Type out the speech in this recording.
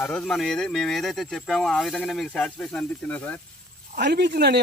ఆ రోజు మేము ఏదైతే చెప్పామో ఆ విధంగానే మీకు సాటిస్ఫాక్షన్ అనిపించిందా సార్? అనిపించిందండి.